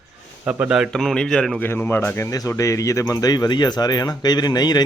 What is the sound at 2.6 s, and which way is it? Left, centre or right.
Speech, left.